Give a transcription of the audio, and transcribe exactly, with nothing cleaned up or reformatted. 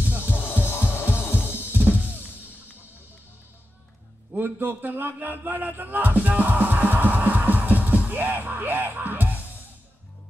Untuk terlaknat, mana terlaknat? Yeah, yeah.